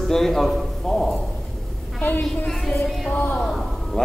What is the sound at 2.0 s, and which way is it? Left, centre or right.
Speech, left.